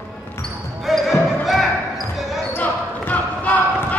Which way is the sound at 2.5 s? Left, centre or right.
Left.